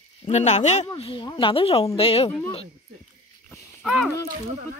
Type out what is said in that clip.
Nè nè thế, nè thế rồi đấy.